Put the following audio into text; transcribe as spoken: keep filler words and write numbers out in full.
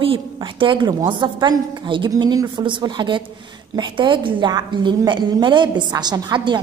محتاج لموظف بنك، هيجيب منين الفلوس والحاجات؟ محتاج لع- للم- للملابس عشان حد.